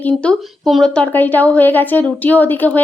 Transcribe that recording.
কিন্তু কুমড়োর তরকারিটাও হয়ে গেছে, রুটিও ওদিকে হয়ে।